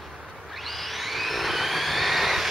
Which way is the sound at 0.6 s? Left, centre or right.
Centre.